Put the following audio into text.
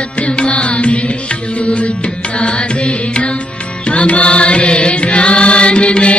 आत्मा में शुद्धता देना, हमारे ध्यान में।